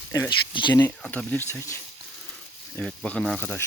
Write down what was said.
Evet, şu dikeni atabilirsek. Evet, bakın arkadaşlar.